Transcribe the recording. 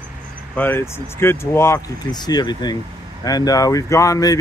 But it's good to walk, you can see everything. And we've gone maybe